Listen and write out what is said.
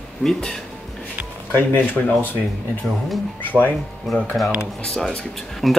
Mit kann ich mir entsprechend auswählen. Entweder Huhn, Schwein oder keine Ahnung, was da alles gibt. Und